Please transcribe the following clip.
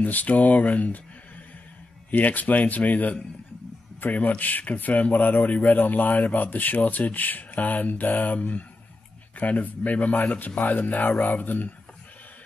The store, and he explained to me that pretty much confirmed what I'd already read online about the shortage, and kind of made my mind up to buy them now rather than